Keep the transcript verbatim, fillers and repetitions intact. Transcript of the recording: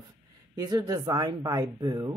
These are designed by Boo.